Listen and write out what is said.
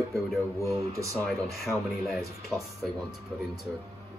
Builder will decide on how many layers of cloth they want to put into